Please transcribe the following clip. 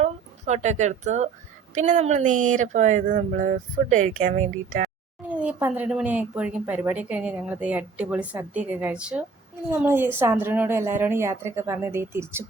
Photo ഒക്കെ എടുത്തു. പിന്നെ നമ്മൾ നേരെ പോയത് നമ്മൾ ഫുഡ് കഴിക്കാൻ വേണ്ടിയിട്ടാണ്. അങ്ങനെ 12 മണിയായപ്പോഴേക്കും പരിപാടി കഴിഞ്ഞ് ഞങ്ങൾ അടിപൊളി സദ്യയൊക്കെ കഴിച്ചു. ഇനി നമ്മൾ സാന്ദ്രനോടും എല്ലാവരോടും യാത്രയൊക്കെ പറഞ്ഞ് ഇതേ തിരിച്ചു.